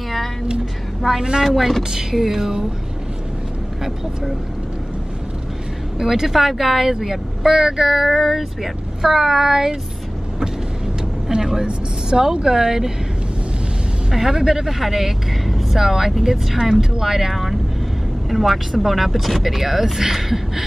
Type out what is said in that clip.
And Ryan and I went to, can I pull through? We went to Five Guys, we had burgers, we had fries, and it was so good. I have a bit of a headache, so I think it's time to lie down and watch some Bon Appetit videos.